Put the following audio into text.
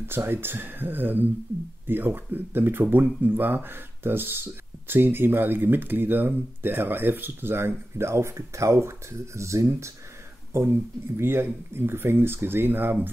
Zeit, die auch damit verbunden war, dass 10 ehemalige Mitglieder der RAF sozusagen wieder aufgetaucht sind und wir im Gefängnis gesehen haben,